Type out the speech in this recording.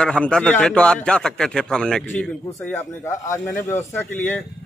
हमदर्द थे तो आप जा सकते थे समझने के लिए। जी बिल्कुल सही आपने कहा। आज मैंने व्यवस्था के लिए